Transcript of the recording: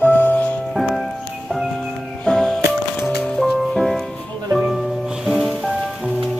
Huwag mong galawin.